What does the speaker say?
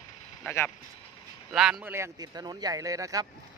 นะครับ ลานมื้อแลงติดถนนใหญ่เลยนะครับ